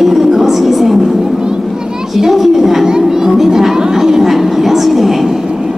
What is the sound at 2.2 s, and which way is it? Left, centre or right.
Speech, centre.